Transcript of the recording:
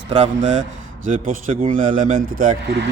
Sprawne, żeby poszczególne elementy, tak jak turbina,